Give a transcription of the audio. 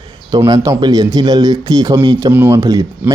ตรงนั้นต้องเป็นเหรียญที่ระลึกที่เขามีจำนวนผลิตไม่